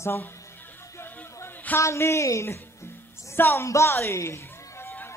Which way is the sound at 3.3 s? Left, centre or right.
Left.